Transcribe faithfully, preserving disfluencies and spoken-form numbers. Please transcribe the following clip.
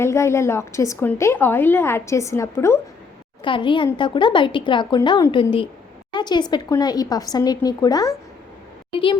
ఇలా లాక్ చేసుకుంటే oil add చేసినప్పుడు కర్రీ అంతా కూడా బయటికి రాకుండా ఉంటుంది. ఇలా చేసి పెట్టుకున్న ఈ పఫ్స్ అన్నిటినీ కూడా మీడియం.